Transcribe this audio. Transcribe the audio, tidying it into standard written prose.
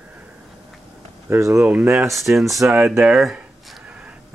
There's a little nest inside there.